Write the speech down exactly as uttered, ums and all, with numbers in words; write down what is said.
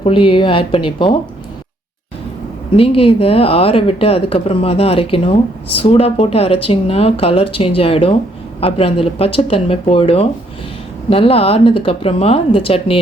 புளியையும் add பண்ணிப்போம். நீங்கள் இதை ஆற விட்டு அதுக்கப்புறமா தான் அரைக்கணும். சூடாக போட்டு அரைச்சிங்கன்னா கலர் சேஞ்ச் ஆகிடும், அப்புறம் அதில் பச்சைத்தன்மை போயிடும். நல்லா ஆறுனதுக்கப்புறமா இந்த சட்னியை.